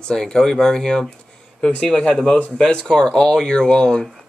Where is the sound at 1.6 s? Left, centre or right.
Left.